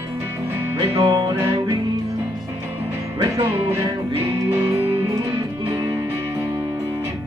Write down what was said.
Red, gold, and green. Red, gold, and green.